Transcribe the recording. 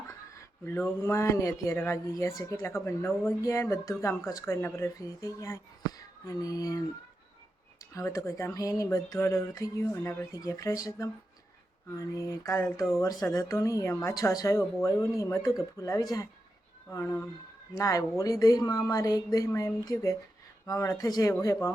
વ્લોગમાં. અને અત્યારે વાગી ગયા છે કેટલા ખબર? 9 વાગ્યા. બધું કામકાજ કરીને આપણે ફ્રી થઈ ગયા અને હવે તો કોઈ કામ હે નહીં, બધું આડું થઈ ગયું અને આપણે થઈ ગયા ફ્રેશ એકદમ. અને કાલ તો વરસાદ હતો નહીં, આમ આછો આછો આવ્યો, બહુ આવ્યો નહીં. એમ હતું કે ફૂલ આવી જાય, પણ ના આવ્યો. ઓલી દેહમાં અમારે એક દેહમાં એમ થયું કે વાવણા થઈ જાય એવું હે, પણ.